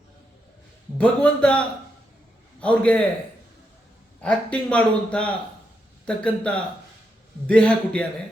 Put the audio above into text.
ಭಗವಂತ ಅವ್ರಿಗೆ ಆ್ಯಕ್ಟಿಂಗ್ ಮಾಡುವಂಥ ತಕ್ಕಂಥ ದೇಹ ಕೊಟ್ಟಿಯಾನೆ.